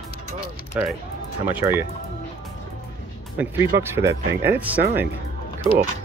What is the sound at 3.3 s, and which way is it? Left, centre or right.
Speech, centre.